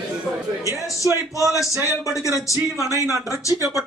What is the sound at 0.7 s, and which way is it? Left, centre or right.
A man's voice, left.